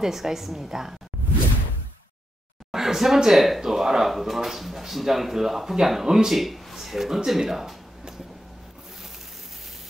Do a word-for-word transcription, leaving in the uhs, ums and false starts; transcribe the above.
될 수가 있습니다. 세 번째 또 알아보도록 하겠습니다. 신장을 더 아프게 하는 음식 세 번째입니다.